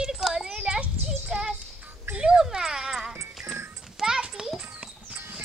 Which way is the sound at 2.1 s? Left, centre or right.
Centre.